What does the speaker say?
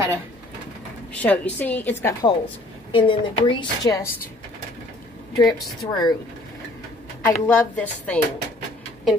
To show you. See, it's got holes, and then the grease just drips through. I love this thing. In